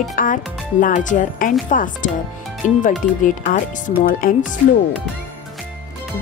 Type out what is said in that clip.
Are larger and faster. Invertebrate are small and slow.